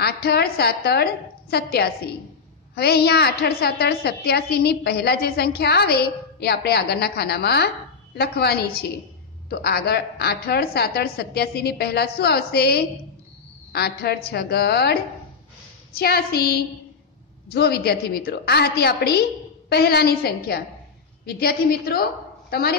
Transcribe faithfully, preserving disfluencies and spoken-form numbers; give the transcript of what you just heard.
આઠડ સાતડ સત્યાસી. હવે અહીંયા આઠડ સાતડ સત્યાસીની પહેલાં જે સંખ્યા આવે એ આપણે આગળના ખાનામાં લખવાની છે. તો આગળ આઠડ સાતડ સત્યાસીની પહેલાં શું આવશે? આઠડ છગડ છ્યાસી. જો વિદ્યાર્થી મિત્રો, આ હતી આપણી પહેલાંની સંખ્યા. વિદ્યાર્થી મિત્રો, તમારી